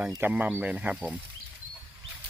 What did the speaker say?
ลังจำม่ำเลยนะครับผม